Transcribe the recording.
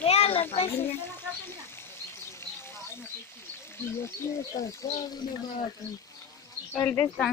Con la familia. Él descansó.